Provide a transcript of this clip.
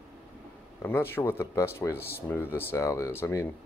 I'm not sure what the best way to smooth this out is. I mean,